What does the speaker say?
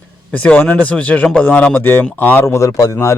വിശുദ്ധ യോഹന്നാന്റെ സുവിശേഷം 14-ാം അധ്യായം 6 മുതൽ 14.